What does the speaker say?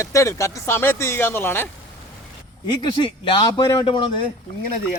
മെത്തേഡിൽ കറക്റ്റ് സമയത്ത് ചെയ്യുക എന്നുള്ളതാണ്. ഈ കൃഷി ലാഭകരമായിട്ട് പോകണമെന്ന് ഇങ്ങനെ ചെയ്യുക.